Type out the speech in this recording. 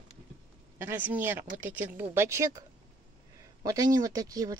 Размер вот этих бубочек. Вот они вот такие вот.